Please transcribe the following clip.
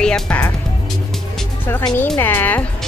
Pa. So, kanina,